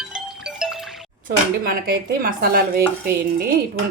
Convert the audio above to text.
చూడండి, మనకైతే మసాలాలు వేగిపోయింది. ఇటువంటి.